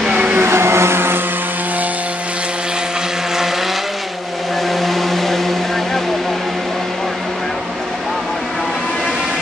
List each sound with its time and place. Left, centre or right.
0.1 s vehicle: right
0.4 s vehicle: right
4.8 s a sound: centre